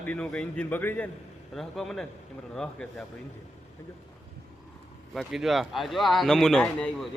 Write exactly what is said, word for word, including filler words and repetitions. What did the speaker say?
ગાડીનું કે એન્જિન બગડી જાય ને, રહકવા મને એમાં રહ કે છે આપણું એન્જિન, સમજો? બાકી જો આ આ જો આ નમૂનો. આવ્યો.